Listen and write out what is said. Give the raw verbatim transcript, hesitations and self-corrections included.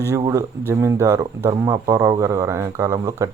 నూజివీడు జమీందారు ధర్మ అప్పారావు గారి కాలంలో.